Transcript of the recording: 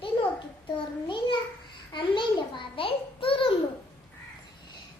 നോക്കി, തുറന്നില്ല. അമ്മേന്റെ വാതിൽ തുറന്നു.